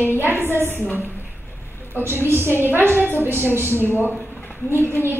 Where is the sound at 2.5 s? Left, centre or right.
Right.